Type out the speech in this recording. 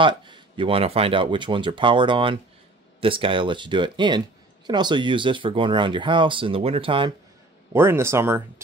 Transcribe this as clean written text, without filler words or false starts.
You want to find out which ones are powered on. This guy will let you do it. And you can also use this for going around your house in the wintertime or in the summer.